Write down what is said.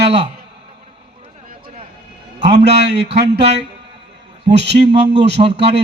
মেলা। আমরা এখানটায় পশ্চিমবঙ্গ সরকারের।